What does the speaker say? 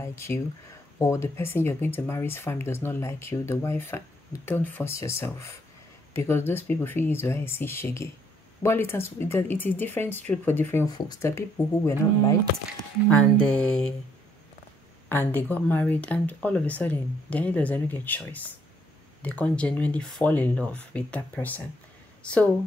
Like you, or the person you're going to marry's family does not like you, the wife, don't force yourself, because those people feel use your eye see shege. Well, it is different stroke for different folks. There are people who were not liked and they got married, and all of a sudden the in-laws, they don't get choice. They can't genuinely fall in love with that person. So.